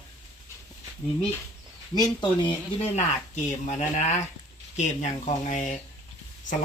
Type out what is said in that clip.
นี่มีมินตัวนี้อยู่ในหน้าเกมมาแล้วนะ เกมอย่างของไอ้